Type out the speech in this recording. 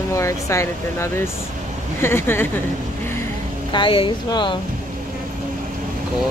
More excited than others. Kaya, what's wrong? Cool.